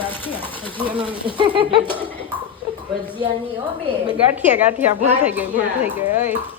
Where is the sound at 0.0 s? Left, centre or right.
Centre.